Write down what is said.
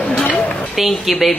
Thank you, baby.